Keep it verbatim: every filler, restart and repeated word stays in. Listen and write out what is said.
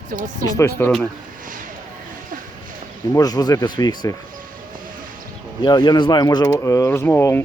І з тої сторони. І можеш возити своїх цих. Я, я не знаю, може, е, розмова.